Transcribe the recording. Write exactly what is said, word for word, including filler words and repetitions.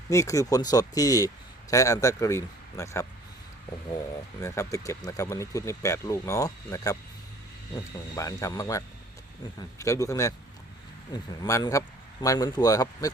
นี่คือผลสดที่ใช้อันตรากรีนนะครับ โอ้โหนะครับจะเก็บนะครับ วันนี้ชุดนี้ แปด ลูกเนาะนะครับ อื้อหือหวานฉ่ำมากๆอื้อหือเดี๋ยวดูข้างใน อื้อหือมันครับ มันเหมือนถั่วครับไม่